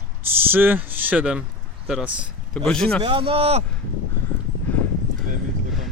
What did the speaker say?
3, 7 teraz. To godzina. Zmiana! 2 minuty do końca.